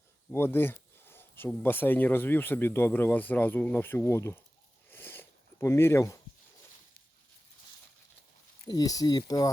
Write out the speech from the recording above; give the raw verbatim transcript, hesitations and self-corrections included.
Води, щоб в басейні розвів собі добрива зразу на всю воду. Поміряв. І P H.